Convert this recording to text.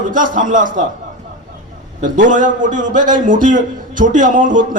विकास थांबला असता. तर 2000 कोटी रुपये काही मोठी छोटी अमाऊंट होत नाही.